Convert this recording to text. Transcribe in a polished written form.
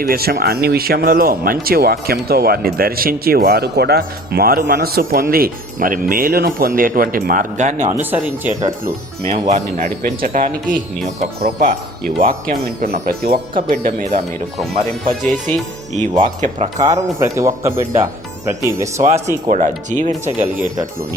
విషయం అన్ని విషయములలో మంచి వాక్యంతో వారిని దర్శించి వారు కూడా మారు మనస్సు పొంది మరి మేలును పొందేటువంటి మార్గాన్ని అనుసరించేటట్లు మేము వారిని నడిపించటానికి నీ యొక్క కృప ఈ వాక్యం వింటున్న ప్రతి ఒక్క బిడ్డ మీద మీరు కృమ్మరింపజేసి ఈ వాక్య ప్రకారం ప్రతి ఒక్క బిడ్డ, ప్రతి విశ్వాసి కూడా జీవించగలిగేటట్లు.